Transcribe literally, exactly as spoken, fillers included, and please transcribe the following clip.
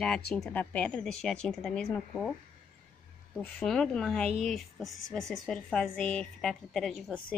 A tinta da pedra, deixei a tinta da mesma cor do fundo, mas aí se vocês forem fazer, ficar a critério de vocês.